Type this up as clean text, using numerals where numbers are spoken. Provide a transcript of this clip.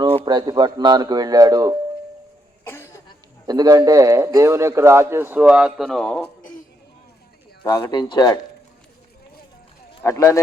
ప్రతి పట్టణానికి వెళ్ళాడు. ఎందుకంటే దేవుని యొక్క రాజ్య సువార్తను ప్రకటించాడు. అట్లనే.